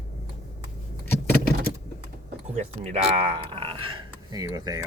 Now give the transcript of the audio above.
보겠습니다. 여기 보세요.